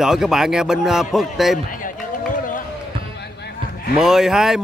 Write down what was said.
Lỗi các bạn nghe bên Phước Team. 12.